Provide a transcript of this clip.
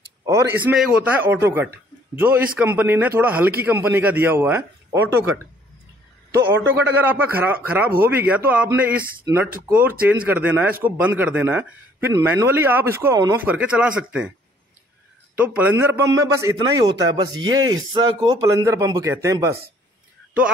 और इसमें एक होता है ऑटो कट, जो इस कंपनी ने थोड़ा हल्की कंपनी का दिया हुआ है ऑटो कट। तो ऑटो कट अगर आपका खराब हो भी गया तो आपने इस नट को चेंज कर देना है, इसको बंद कर देना है, फिर मैनुअली आप इसको ऑन ऑफ करके चला सकते हैं। तो प्लंजर पंप में बस इतना ही होता है, बस ये हिस्सा को प्लंजर पंप कहते हैं बस। तो।